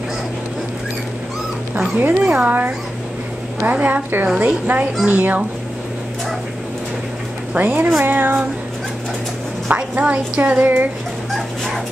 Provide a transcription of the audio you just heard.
Well, here they are, right after a late night meal, playing around, biting on each other.